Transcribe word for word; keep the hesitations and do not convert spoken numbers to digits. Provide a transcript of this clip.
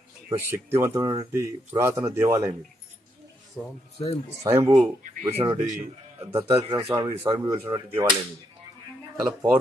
ఒక శక్తివంతమైనటువంటి పురాతన దేవాలయం ఇది. స్వయంభూ వెలిసినటువంటి దత్తాత్రేయ స్వామి స్వయంభూ వెలిసినటువంటి దేవాలయం ఇది. చాలా పవర్.